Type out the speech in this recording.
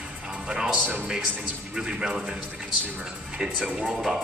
But also makes things really relevant to the consumer. It's a world of